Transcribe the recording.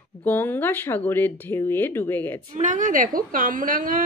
গঙ্গাসাগরের ঢেউয়ে ডুবে গেছে। কামরাঙা দেখো, কামরাঙা।